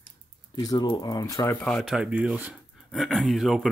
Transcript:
These little tripod type deals. You just open